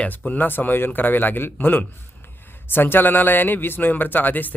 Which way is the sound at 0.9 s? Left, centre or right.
Left.